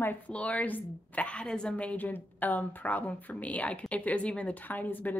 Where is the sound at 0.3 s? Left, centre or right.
Left.